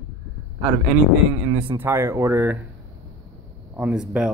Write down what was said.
Out of anything in this entire order on this belt.